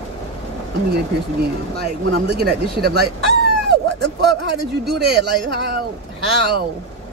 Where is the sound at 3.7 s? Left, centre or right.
Right.